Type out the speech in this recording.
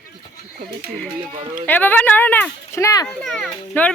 এ বাবা, নড়ো না, শোনা। নড়বে।